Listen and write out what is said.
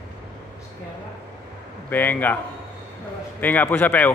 Esquerra. Vinga. Vinga, puja a peu.